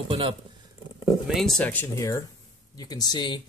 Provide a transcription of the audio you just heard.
Open up the main section here, you can see